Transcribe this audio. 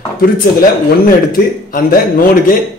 பிரிச்சதுல ஒன்று எடுத்து அந்த நோடுக்கே.